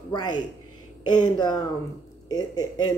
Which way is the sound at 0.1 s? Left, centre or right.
Centre.